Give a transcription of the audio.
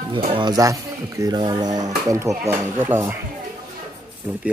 Hiệu Giant cực kỳ là quen thuộc và rất là nổi tiếng.